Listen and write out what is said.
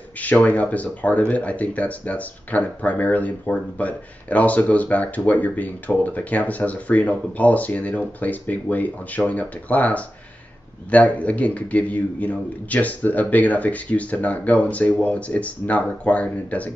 Showing up is a part of it. I think that's kind of primarily important, but it also goes back to what you're being told. If a campus has a free and open policy and they don't place big weight on showing up to class, that again could give you just a big enough excuse to not go and say, well, it's not required and it doesn't.